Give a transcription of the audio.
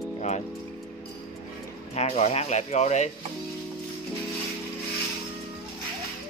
Rồi. Hát rồi, hát let's go đi.